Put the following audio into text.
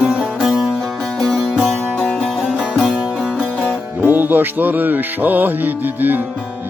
Yoldaşları şahididir.